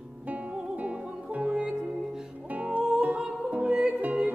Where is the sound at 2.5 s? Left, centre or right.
Right.